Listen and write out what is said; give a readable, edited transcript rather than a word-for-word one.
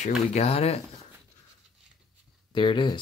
Sure we got it. There it is.